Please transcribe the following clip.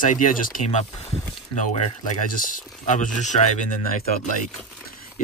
This idea just came up nowhere. Like I was just driving and I thought like, you